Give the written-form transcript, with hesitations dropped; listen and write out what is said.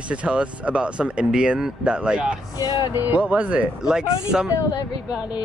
To tell us about some Indian that like Yeah, dude. What was it? Like some killed everybody.